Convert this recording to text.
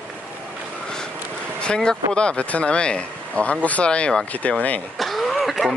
생각보다 베트남에 한국 사람이 많기 때문에 돈